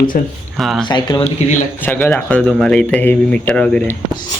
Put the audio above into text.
चल. हा. सायकलमध्ये किती लागतं? सगळं दाखवतो तुम्हाला इथं, हे मीटर वगैरे.